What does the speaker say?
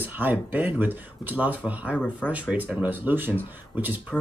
High bandwidth, which allows for high refresh rates and resolutions, which is perfect.